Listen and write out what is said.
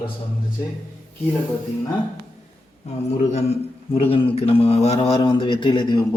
வந்துருச்சு. கீழே பார்த்தீங்கன்னா முருகனுக்கு நம்ம வாரம் வாரம் வந்து வெற்றிலை தீபம்.